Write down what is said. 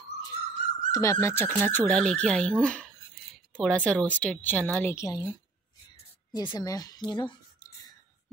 तो मैं अपना चखना चूड़ा लेके आई हूँ, थोड़ा सा रोस्टेड चना लेके आई हूँ, जिसे मैं।